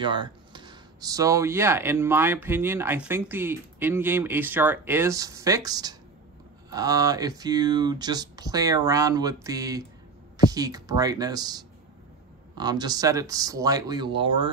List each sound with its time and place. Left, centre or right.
0.0 s speech: centre